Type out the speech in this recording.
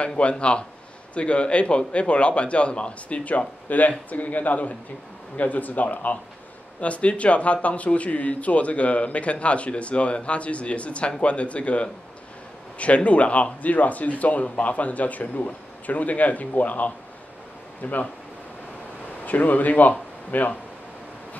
观哈，这个 Apple 老板叫什么？Steve Jobs，对不对？这个应该大家都很听，应该就知道了啊。那 Steve Jobs 他当初去做这个 Macintosh 的时候呢，他其实也是参观的这个全录了哈。Xerox 其实中文把它翻成叫全录了，全录这应该有听过了哈，有没有？全录有没有听过？没有。